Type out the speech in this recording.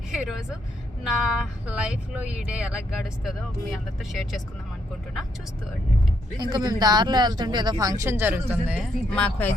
ఈరోజు నా లైఫ్లో ఈ డే ఎలా గడుస్తుందో మీ అందరితో షేర్ చేసుకుందాం అనుకుంటున్నా, చూస్తూ ఉండండి. ఇంకా మేము దారిలో వెళ్తుంటే ఏదో ఫంక్షన్ జరుగుతుంది. మాకు.